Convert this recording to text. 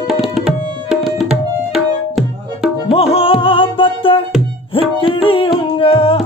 मोहब्बत हिकिड़ी उञ।